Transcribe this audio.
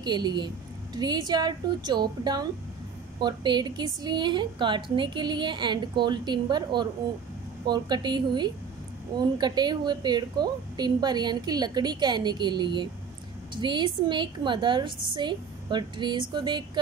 के लिए। Trees are to chop down, और पेड़ किस लिए हैं? काटने के लिए। And call timber, और कटी हुई उन कटे हुए पेड़ को टिम्बर यानी कि लकड़ी कहने के लिए। Trees make mother से, और ट्रीज को देखकर।